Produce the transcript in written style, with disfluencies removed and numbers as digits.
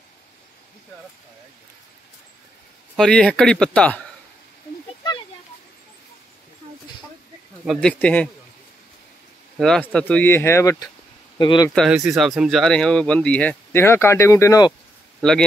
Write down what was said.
और ये है कड़ी पत्ता। अब देखते हैं, रास्ता तो ये है बट मेरे को लगता है इस हिसाब से हम जा रहे हैं वो बंद ही है। देखना कांटे कूंटे ना हो लगे।